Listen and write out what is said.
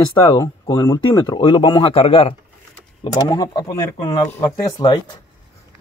Estado con el multímetro. Hoy los vamos a cargar. Los vamos a poner con la test light.